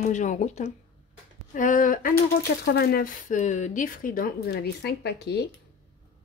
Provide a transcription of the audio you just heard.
Manger en route. Hein. 1,89 € des Fridents, vous en avez 5 paquets.